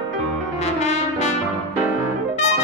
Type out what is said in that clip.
(no speech)